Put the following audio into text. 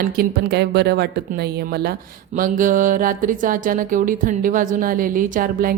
आणखीन पण काही बरं वाटत नाही आहे मला. मग रात्रीचं अचानक एवढी थंडी वाजून आलेली, 4 ब्लँकेट.